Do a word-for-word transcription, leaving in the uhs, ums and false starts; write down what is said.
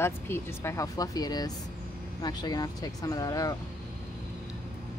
That's peat just by how fluffy it is. I'm actually gonna have to take some of that out.